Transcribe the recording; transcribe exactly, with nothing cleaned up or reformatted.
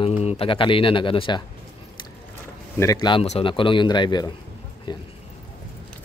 Taga-Kalina, nag-ano siya, nireklamo, so nakulong yung driver. Ayan.